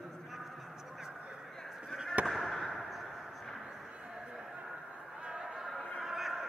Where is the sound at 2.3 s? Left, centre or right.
Centre.